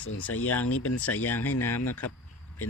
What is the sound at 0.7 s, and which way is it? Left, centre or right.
Speech, left.